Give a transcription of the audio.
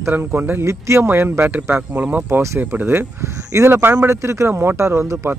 திறன் கொண்ட lithium iron battery pack மூலமாக பவர் செய்யப்படுது. இதில் பயன்படுத்தியிருக்கிற மோட்டார் வந்து